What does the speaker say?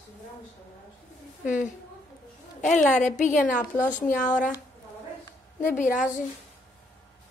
Έλα ρε, πήγαινε απλώς μια ώρα. Δεν πειράζει.